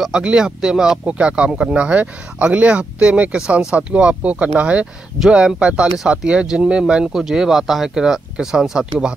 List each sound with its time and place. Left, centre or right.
0.0 s speech: centre